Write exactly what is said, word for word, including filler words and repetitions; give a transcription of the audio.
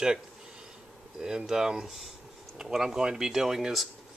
And um, what I'm going to be doing is